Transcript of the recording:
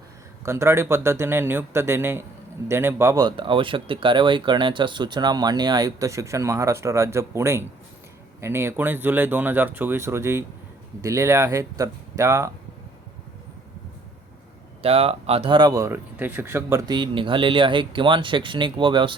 कंत्राटी पद्धतीने नियुक्त देण्याबाबत आवश्यक ती कार्यवाही करण्याच्या सूचना माननीय आयुक्त शिक्षण, महाराष्ट्र राज्य, पुणे यांनी 19 जुलै 2024 रोजी दिलेल्या आहेत. तर त्या त्या आधारावर इथे शिक्षक भरती निघालेली आहे. किमान शैक्षणिक व व्यावसायिक.